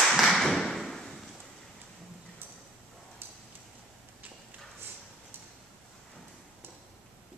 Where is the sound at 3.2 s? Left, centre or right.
Right.